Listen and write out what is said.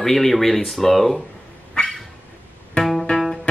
Really, really slow.